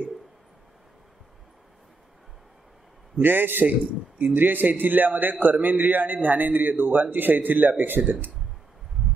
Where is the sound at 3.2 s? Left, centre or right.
Right.